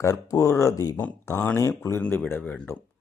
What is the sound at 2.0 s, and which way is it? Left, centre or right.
Speech, left.